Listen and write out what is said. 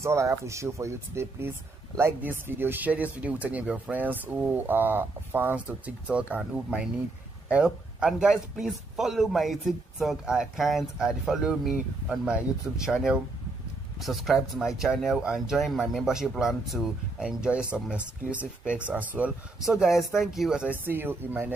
All I have to show for you today. Please like this video, share this video with any of your friends who are fans to TikTok and who might need help. And guys, please follow my TikTok account and follow me on my YouTube channel. Subscribe to my channel and join my membership plan to enjoy some exclusive perks as well. So guys, thank you as I see you in my next.